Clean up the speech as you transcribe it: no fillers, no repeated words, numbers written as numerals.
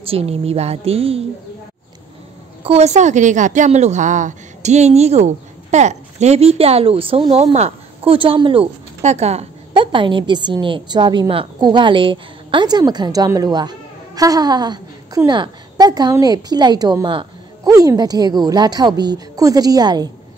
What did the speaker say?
ကြည့်နေမိပါသည်။ကိုအစကလေးကပြမလို့ဟာဒီအိမ်ကြီးကိုပတ်လဲပြီးပြလို့ဆုံးတော့မှကိုကြွားမလို့ပတ်ကပတ်ပိုင်တဲ့ပစ္စည်းနဲ့ကြွားပြီးမှကိုကလည်းအားကြမခံကြွားမလို့ဟာဟာဟာဟာခုနပတ်ကောင်းနဲ့ဖိလိုက်တော့မှကိုရင်ဘတ်ထဲကိုလာထောက်ပြီးကိုသတိရတယ်။